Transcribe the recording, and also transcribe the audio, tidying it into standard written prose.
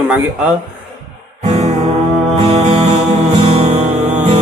मागे.